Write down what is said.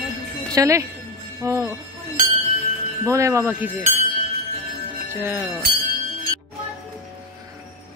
चले ओ भोले बाबा की जय। चलो।